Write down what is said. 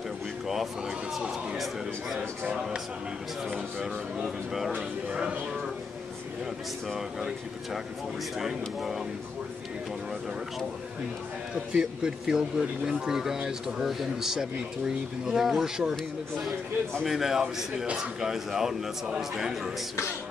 That week off, I think it's been a steady, steady progress of me just feeling better and moving better, and yeah, just got to keep attacking for this team and go in the right direction. A good feel-good win for you guys to hold them to 73, even though they were shorthanded. I mean, they obviously had some guys out, and that's always dangerous. You know.